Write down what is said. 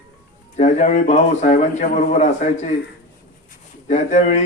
ज्या ज्यावेळी भाऊ साहेबांच्या बरोबर असायचे त्या त्यावेळी.